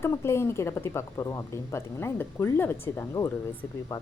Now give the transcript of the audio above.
மக்களே, இன்றைக்கி எதை பற்றி பார்க்க போகிறோம் அப்படின்னு பார்த்தீங்கன்னா, இந்த கொள்ளை வச்சு தாங்க ஒரு ரெசிபி.